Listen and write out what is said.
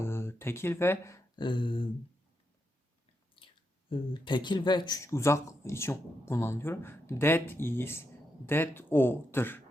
Tekil ve uzak için kullanılıyor. That is, that odur.